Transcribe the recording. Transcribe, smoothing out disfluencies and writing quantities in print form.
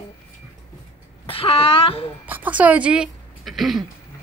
가. 팍팍 써야지.